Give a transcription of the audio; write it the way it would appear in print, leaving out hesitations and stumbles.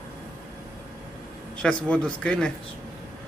Сейчас воду скине.